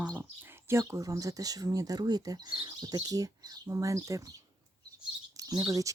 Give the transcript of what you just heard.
Дякую вам за те, що ви мені даруєте отакі моменти невеличкі.